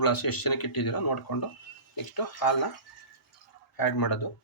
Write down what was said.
Glass ಎಷ್ಟು ಜನಕ್ಕೆ ಇಟ್ಟಿದ್ದೀರೋ ನೋಡಿಕೊಂಡು ನೆಕ್ಸ್ಟು ಹಾಲನ್ನ ಆ್ಯಡ್ ಮಾಡೋದು.